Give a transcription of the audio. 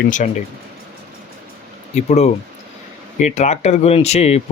ఇప్పుడు ఈ ట్రాక్టర్ గురించి.